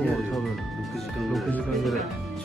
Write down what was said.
多分 6時間 6時間ぐらい。